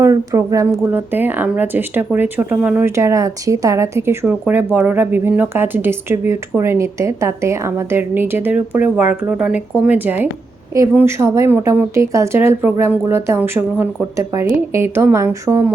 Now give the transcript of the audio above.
প্রোগ্রামগুলোতে আমরা চেষ্টা করি ছোট মানুষ যারা আছি তারা থেকে শুরু করে বড়রা বিভিন্ন কাজ ডিস্ট্রিবিউট করে নিতে, তাতে আমাদের নিজেদের উপরে ওয়ার্কলোড অনেক কমে যায় এবং সবাই মোটামুটি কালচারাল প্রোগ্রামগুলোতে অংশগ্রহণ করতে পারি। এই তো মাংস।